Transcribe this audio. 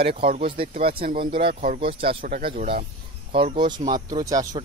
আরে খরগোশ দেখতে পাচ্ছেন বন্ধুরা, খরগোশ 400 টাকা জোড়া, খরগোশ মাত্র 400।